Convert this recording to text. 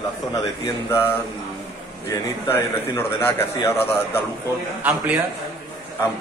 La zona de tienda llenita y recién ordenada, que así ahora da lujo. Amplia.